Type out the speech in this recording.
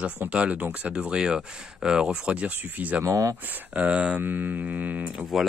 Frontal, donc ça devrait refroidir suffisamment. Voilà.